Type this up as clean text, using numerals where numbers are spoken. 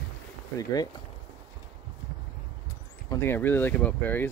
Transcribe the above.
Pretty great. One thing I really like about berries